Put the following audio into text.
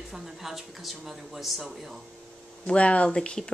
From the pouch because her mother was so ill. Well, the keeper.